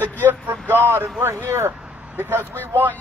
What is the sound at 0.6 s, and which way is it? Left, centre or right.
Speech, right.